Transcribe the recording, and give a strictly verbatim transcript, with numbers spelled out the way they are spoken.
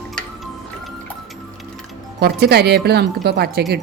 കുറച്ച് കരിവേപ്പില നമുക്കിപ്പോൾ പച്ചക്ക്.